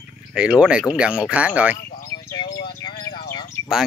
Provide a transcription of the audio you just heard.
Thì lúa này cũng gần 1 tháng rồi. Ba.